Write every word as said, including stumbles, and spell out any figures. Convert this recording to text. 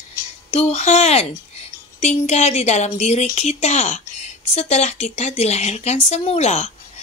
Tuhan tinggal di dalam diri kita setelah kita dilahirkan semula.